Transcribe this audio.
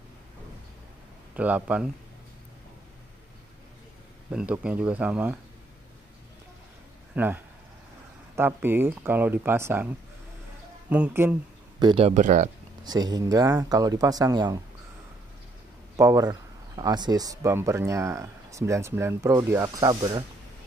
8, bentuknya juga sama. Nah, tapi kalau dipasang mungkin beda berat, sehingga kalau dipasang yang power assist bumpernya 99 Pro di Axaber,